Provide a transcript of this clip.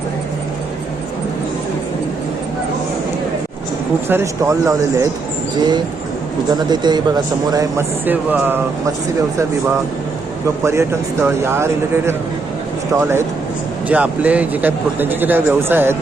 खूप सारे स्टॉल लावलेले आहेत, जे उदाहरणार्थ इथे बघा समोर आहे मत्स्य व्यवसाय विभाग किंवा पर्यटन स्थळ या रिलेटेड स्टॉल आहेत, जे आपले जे काय त्यांचे जे काही व्यवसाय आहेत.